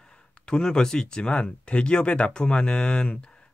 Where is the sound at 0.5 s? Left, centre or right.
Centre.